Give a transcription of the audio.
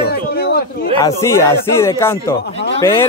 Así, así de canto. Pero